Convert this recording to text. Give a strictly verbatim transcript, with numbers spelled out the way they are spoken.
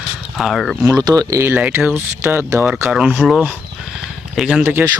আর মূলত এই লাইট হাউসটা দেওয়ার কারণ হলো এখান থেকে।